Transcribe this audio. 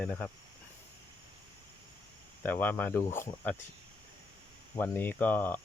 นะครับ แต่ว่ามาดูอาทิตย์ วันนี้ก็